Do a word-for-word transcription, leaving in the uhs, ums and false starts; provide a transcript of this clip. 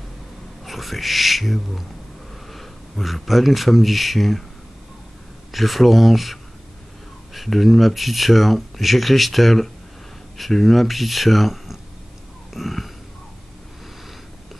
Ça fait chier, bon. Moi, je veux pas d'une femme d'ici. J'ai Florence. C'est devenu ma petite sœur. J'ai Christelle. C'est devenu ma petite sœur.